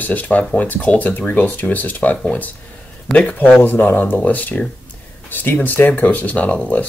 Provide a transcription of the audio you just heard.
Assists, 5 points. Colton, 3 goals, 2 assists, 5 points. Nick Paul is not on the list here. Steven Stamkos is not on the list.